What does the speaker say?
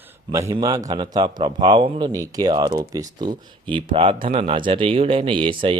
మహిమ, ఘనత, ప్రభావములు నీకే ఆరోపిస్తూ ఈ ప్రార్థన నజరేయుడైన యేసయ్య.